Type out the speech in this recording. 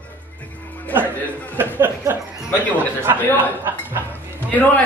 I did. Mikey will get there someday. You know what?